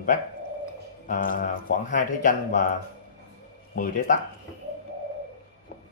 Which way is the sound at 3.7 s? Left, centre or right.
Left.